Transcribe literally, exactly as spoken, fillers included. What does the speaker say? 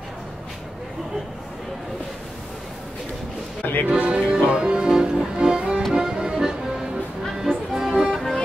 Άλλη έκκληση κινητών.